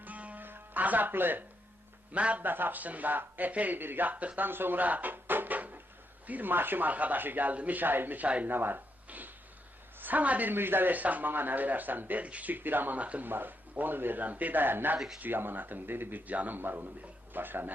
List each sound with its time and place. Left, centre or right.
0.0 s music: right
0.4 s music: right
2.1 s speech: right
2.4 s a man's voice: right
4.4 s a man's voice: right
8.4 s a man's voice: right
9.0 s a sound: right
10.0 s a man's voice: right
10.5 s a man's voice: right
13.0 s speech: right
13.2 s a man's voice: right
14.9 s speech: centre
15.2 s a man's voice: right
16.6 s a man's voice: right